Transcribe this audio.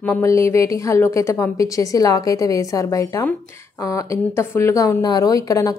మమ్మల్ని వెయిటింగ్ హాల్లోకి అయితే పంపించేసి లాక్ అయితే వేశారు బయట. ఎంత ఫుల్గా ఉన్నారో ఇక్కడ నాకు.